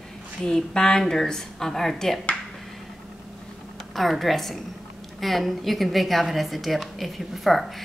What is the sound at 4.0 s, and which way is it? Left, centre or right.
A woman's voice, centre.